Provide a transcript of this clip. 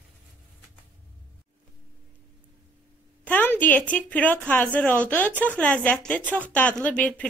Tam dietik piroq hazır oldu. Çox ləzzətli, çox dadlı bir piroq.